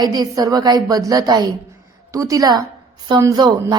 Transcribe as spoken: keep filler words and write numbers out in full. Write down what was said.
कायदे सर्व काही बदलत आहे. तू तिला समजव.